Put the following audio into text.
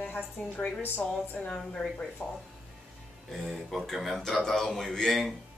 I have seen great results and I'm very grateful. Porque me han tratado muy bien.